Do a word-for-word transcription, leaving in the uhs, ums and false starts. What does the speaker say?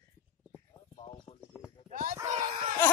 બાહુબલી જેવી.